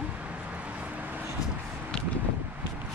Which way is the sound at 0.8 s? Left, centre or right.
Right.